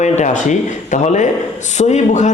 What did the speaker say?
পয়েন্টে আসি, তাহলে সহিহ বুখারী।